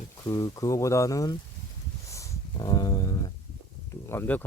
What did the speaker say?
그거보다는 완벽한.